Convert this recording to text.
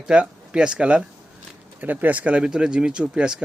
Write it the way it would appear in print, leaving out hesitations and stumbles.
একটা পেঁয়াজ কালার, এটা পেঁয়াজ কালার ভিতরে জিমিচু পেঁয়াজ।